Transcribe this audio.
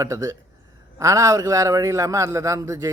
பட்டது. ஆனால் அவருக்கு வேறு வழி இல்லாமல் அதில் தான் வந்து.